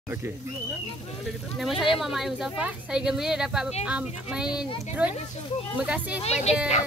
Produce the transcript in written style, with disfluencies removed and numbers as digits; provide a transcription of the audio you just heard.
Okey. Nama saya Muhammad Ayu Muzaffar. Saya gembira dapat main drone. Terima kasih kepada